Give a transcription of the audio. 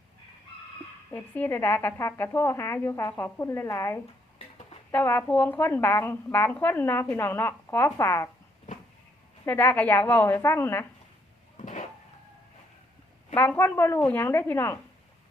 FC ดาดากระทักกระโทรหาอยู่ค่ะ ขอบคุณหลายๆ แต่ว่าพวงคนบางคนเนาะพี่น้องเนาะขอฝาก ดาดาก็อยากเว้าให้ฟังนะ บางคนบ่รู้หยังได้พี่น้อง